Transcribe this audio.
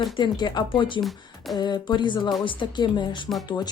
Четвертинки, а потім порізала ось такими шматочками.